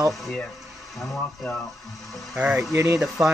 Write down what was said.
Yeah, I'm locked out. Alright, you need to find.